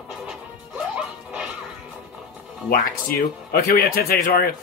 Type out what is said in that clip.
Wax you. Okay, we have 10 seconds, Mario.